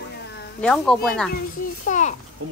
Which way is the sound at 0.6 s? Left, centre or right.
Centre.